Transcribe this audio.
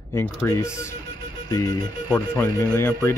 Increase the 420 milliamp reading.